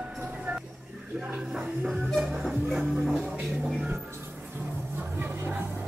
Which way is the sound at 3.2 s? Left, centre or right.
Right.